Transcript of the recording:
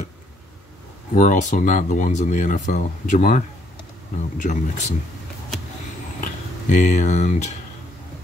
We're also not the ones in the NFL. Jamar? No, Joe Mixon. And